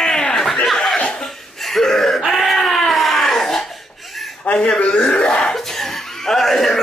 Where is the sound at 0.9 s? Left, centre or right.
Left.